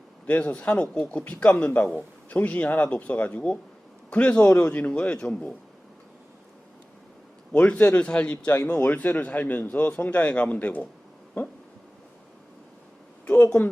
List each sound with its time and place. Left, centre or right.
0.3 s a man's voice: centre
7.5 s a man's voice: left
8.7 s a man's voice: left
13.2 s speech: left